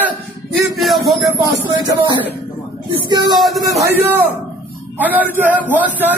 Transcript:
EPFO के पास में जमा है। इसके बाद में भाइयों अगर जो है बहुत सारे।